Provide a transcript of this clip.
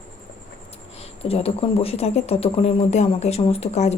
তো যতক্ষণ বসে থাকে ততক্ষণের মধ্যে আমাকে সমস্ত কাজ।